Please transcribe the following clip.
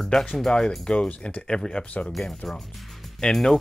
Production value that goes into every episode of Game of Thrones. And no